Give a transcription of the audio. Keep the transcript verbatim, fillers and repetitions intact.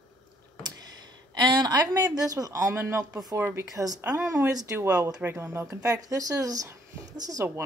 And I've made this with almond milk before because I don't always do well with regular milk. In fact, this is this is a one.